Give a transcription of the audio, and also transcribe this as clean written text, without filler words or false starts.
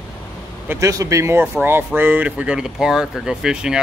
But this would be more for off-road if we go to the park or go fishing out.